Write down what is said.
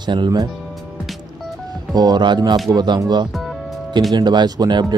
Channel में। और आज मैं आपको बताऊंगा किन किन डिवाइस को नए अपडेट।